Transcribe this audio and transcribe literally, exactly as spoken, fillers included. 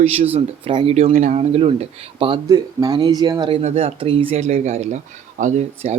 Issues ഉണ്ട്, Frankie ഡിയോങ്ങിനാണെങ്കിലും ഉണ്ട്. അപ്പോൾ അത് മാനേജ് ചെയ്യുക എന്ന് പറയുന്നത് അത്ര ഈസി ആയിട്ടുള്ള ഒരു കാര്യമല്ല. അത്.